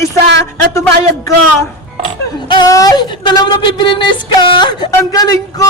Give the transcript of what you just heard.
Isa, eto bayad ko. Ay, dalawa na bibili ni Iska. Ang galing ko.